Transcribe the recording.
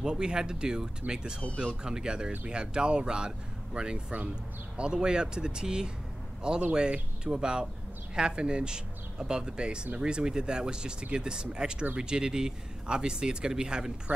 What we had to do to make this whole build come together is we have dowel rod running from all the way up to the T, all the way to about half an inch above the base. And the reason we did that was just to give this some extra rigidity. Obviously, it's going to be having